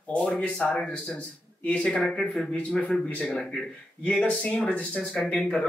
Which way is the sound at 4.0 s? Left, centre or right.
Left.